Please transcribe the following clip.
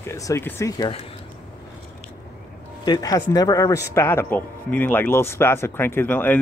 So you can see here, it has never ever spaticle, meaning like little spats of crankcase metal, and